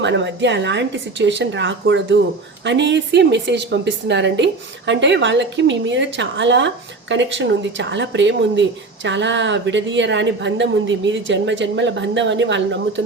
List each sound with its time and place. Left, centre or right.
0.0 s a woman's voice: right